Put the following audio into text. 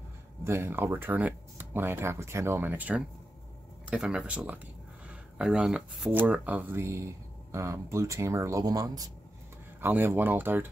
Then I'll return it when I attack with Kendo on my next turn, if I'm ever so lucky. I run 4 of the Blue Tamer Lobomons. I only have 1 alt art.